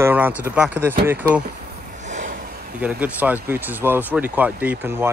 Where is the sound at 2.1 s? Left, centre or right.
Right.